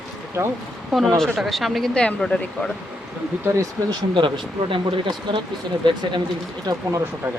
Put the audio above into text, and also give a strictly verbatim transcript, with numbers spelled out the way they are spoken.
এটাও পনেরোশো টাকা। সামনে কিন্তু এমব্রয়ডারি করা। এবং ভিতরে স্পেসও সুন্দর হবে, পুরোটা এমব্রয়ডারি কাজ করা। পিছনে ব্যাক সাইড আমি দেখছি, এটাও পনেরোশো টাকা।